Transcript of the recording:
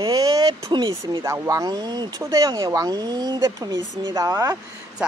대품이 있습니다. 초대형의 왕대품이 있습니다. 자,